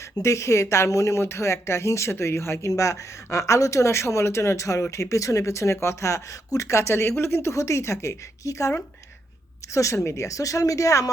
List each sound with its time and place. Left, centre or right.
0.2 s speech: left
9.7 s speech: left